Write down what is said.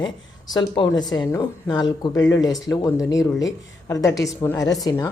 ಸ್ವಲ್ಪ ಹುಣಸೆಹಣ್ಣು, 4 ಬೆಳ್ಳುಳ್ಳಿ ಎಸಳು, 1 ನೀರುಳ್ಳಿ, ಅರ್ಧ ಟೀ ಸ್ಪೂನ್ ಅರಸಿನ.